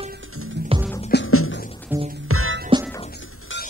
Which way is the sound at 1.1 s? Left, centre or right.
Left.